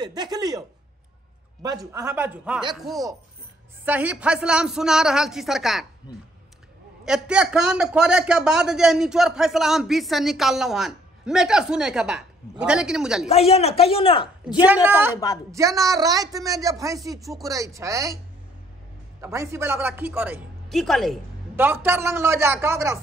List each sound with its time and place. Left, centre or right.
0.0 s speech: centre
1.9 s a woman's voice: centre
7.1 s a man's voice: centre
13.3 s a man's voice: left
14.6 s a woman's voice: centre
15.1 s a woman's voice: centre
15.5 s a woman's voice: centre
19.2 s a woman's voice: centre
21.5 s a woman's voice: centre